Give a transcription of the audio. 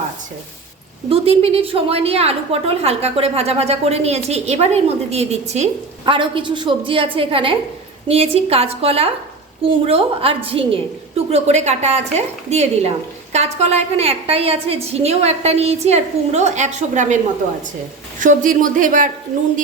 আছে। 2-3 মিনিট সময় নিয়ে আলু পটল হালকা করে ভাজা ভাজা করে নিয়েছি। এবার এর মধ্যে দিয়ে দিচ্ছি আরও কিছু সবজি আছে। এখানে নিয়েছি কাঁচকলা, কুমড়ো আর ঝিঙে টুকরো করে কাটা আছে, দিয়ে দিলাম। কাঁচকলা এখানে একটাই আছে, ঝিঙেও একটা নিয়েছি, আর কুমড়ো 100 গ্রামের মতো আছে। সবজির মধ্যে এবার নুন দিয়ে